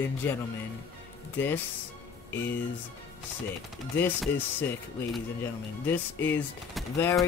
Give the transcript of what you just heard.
And gentlemen, this is sick. This is sick, ladies and gentlemen. This is very,